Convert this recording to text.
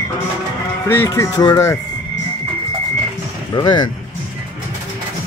Free kick to a ref. Brilliant.